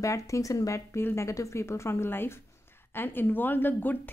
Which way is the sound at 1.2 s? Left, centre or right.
Left.